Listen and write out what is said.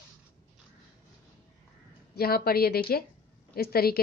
यहाँ पर ये देखिए इस तरीके।